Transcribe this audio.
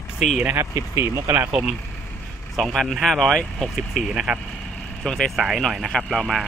4นะครับ 14 มกราคม 2564 นะครับ ช่วงสายๆหน่อยนะครับ เรามา